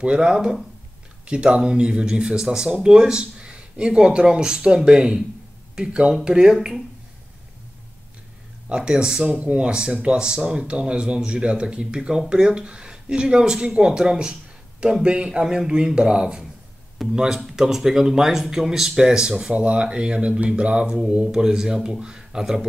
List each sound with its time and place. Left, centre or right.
0.0 s speech: right
8.6 s speech: centre